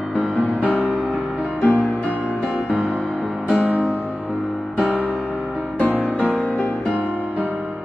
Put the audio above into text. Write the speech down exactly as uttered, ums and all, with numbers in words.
(no speech)